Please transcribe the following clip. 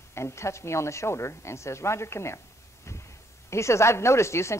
and touched me on the shoulder and says, "Roger, come here." He says, "I've noticed you since